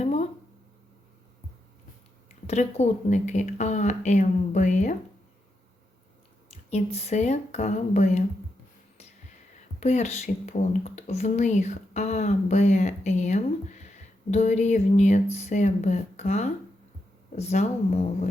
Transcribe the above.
Трикутники АМБ і СКБ. Перший пункт. В них АБМ дорівнює СБК за умовою.